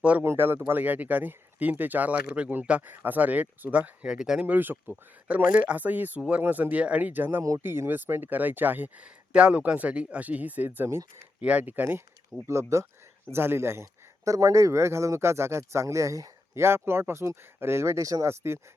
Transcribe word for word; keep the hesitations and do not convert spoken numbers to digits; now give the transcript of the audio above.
पर गुंठ्याला तुम्हाला या ठिकाणी तीन ते चार लाख रुपये गुंठा असा रेटसुद्धा या ठिकाणी मिळू शकतो. तर म्हणजे असं ही सुवर्ण संधी आहे आणि ज्यांना मोठी इन्व्हेस्टमेंट करायची आहे त्या लोकांसाठी अशी ही शेत जमीन या ठिकाणी उपलब्ध झालेली आहे. तर मंडळी, वेळ घालवू नका, जागा चांगली आहे. या प्लॉटपासून रेल्वे स्टेशन असतील.